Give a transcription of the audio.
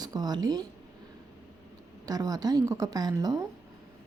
చేసుకోవాలి. తర్వాత ఇంకొక ప్యాన్లో.